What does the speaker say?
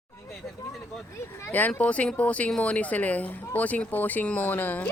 Yan, posing-posing muna sila eh. Posing-posing muna.